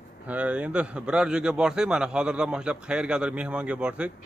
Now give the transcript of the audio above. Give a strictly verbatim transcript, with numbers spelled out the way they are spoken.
Endi biror joyga borsak, mana hozirdan boshlab qayergadir mehmonga borsak.